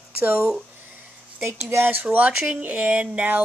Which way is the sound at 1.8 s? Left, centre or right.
Right.